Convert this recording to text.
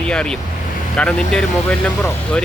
അറിയും. കാരണം നിന്റെ ഒരു മൊബൈൽ നമ്പറോ ഒരു